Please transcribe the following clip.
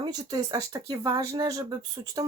Czy to jest aż takie ważne, żeby psuć tą